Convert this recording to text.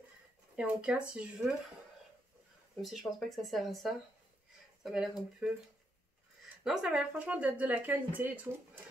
Et en cas, si je veux, même si je pense pas que ça sert à ça, ça m'a l'air un peu... Non, ça m'a l'air franchement d'être de la qualité et tout.